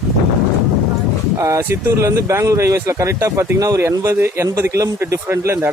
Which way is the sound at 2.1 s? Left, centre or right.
Right.